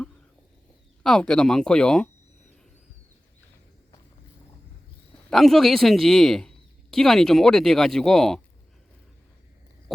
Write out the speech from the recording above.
9개도 많고요. 땅속에 있은지 기간이 좀 오래돼 가지고.